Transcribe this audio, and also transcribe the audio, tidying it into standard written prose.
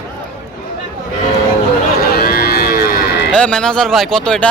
A manager ভাই, কত এটা?